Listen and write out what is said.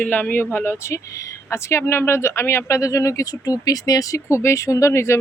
আমিও ভালো আছি। আজকে আমি আপনাদের জন্য কিছু টু পিস নিয়ে আসছি, খুবই সুন্দর। রিজনেবল।